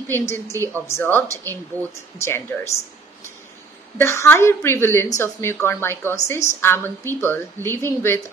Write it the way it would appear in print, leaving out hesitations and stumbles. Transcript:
Independently observed in both genders. The higher prevalence of mucormycosis among people living with